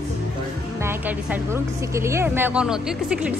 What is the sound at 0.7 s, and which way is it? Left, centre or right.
A woman's voice, centre.